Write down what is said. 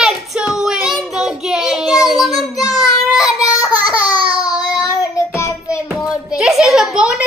To win the game. This is a bonus.